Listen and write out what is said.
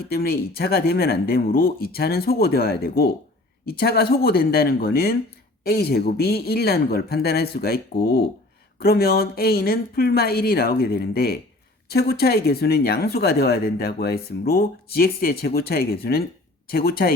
때문에 2차가 되면 안 되므로 2차는 소거되어야 되고 2차가 소거된다는 거는 a제곱이 1이라는 걸 판단할 수가 있고 그러면 a는 풀마 1이 나오게 되는데 최고차의 계수는 양수가 되어야 된다고 했으므로 gx의 최고차의 계수는 최고차의